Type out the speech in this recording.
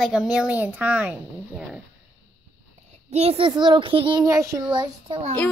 Like a million times in here. There's this little kitty in here. She loves to.